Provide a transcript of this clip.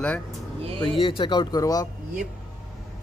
है। तो ये चेकआउट करो आप। ये।